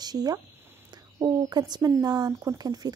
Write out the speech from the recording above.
العشية. وكنتمنى نكون كنفيد.